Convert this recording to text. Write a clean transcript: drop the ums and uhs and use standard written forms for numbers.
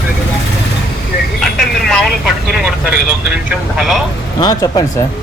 అంటే మీరు మామూలుగా పట్టుకుని కొడతారు కదా, ఒక్క నిమిషం. హలో. చెప్పండి సార్.